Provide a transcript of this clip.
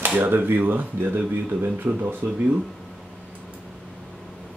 The other view, the ventral dorsal view.